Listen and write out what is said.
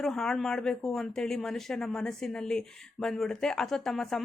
ಹಾಳು ಮಾಡಬೇಕು ಅಂತೇಳಿ ಮನುಷ್ಯನ ಮನಸ್ಸಿನಲ್ಲಿ ಬಂದ್ಬಿಡುತ್ತೆ. ಅಥವಾ ತಮ್ಮ.